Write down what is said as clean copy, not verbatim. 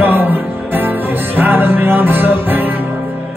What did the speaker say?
She smiled at me on the subway.